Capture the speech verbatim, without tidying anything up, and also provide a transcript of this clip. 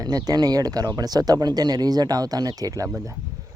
અને તેને એડ કરવા પડે, છતાં પણ તેને રિઝલ્ટ આવતા નથી એટલા બધા.